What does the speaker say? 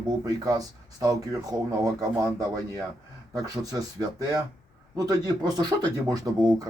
Був приказ Ставки Верховного командування. Так що це святе. Ну тоді просто що тоді можна було?